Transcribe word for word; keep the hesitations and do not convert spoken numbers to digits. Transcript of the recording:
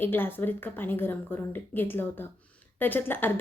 एक ग्लासभर इतकं पाणी गरम करून घेतलं होतं. त्याच्यातलं अर्ध.